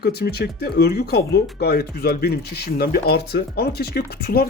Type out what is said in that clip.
Dikkatimi çekti. Örgü kablo gayet güzel benim için şimdiden bir artı. Ama keşke kutular